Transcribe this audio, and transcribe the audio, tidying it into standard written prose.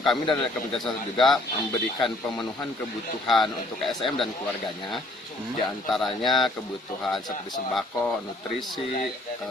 Kami dari Kementerian Sosial juga memberikan pemenuhan kebutuhan untuk KSM dan keluarganya, di antaranya kebutuhan seperti sembako, nutrisi,